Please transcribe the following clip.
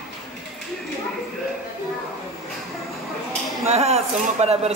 Nah, semua pada.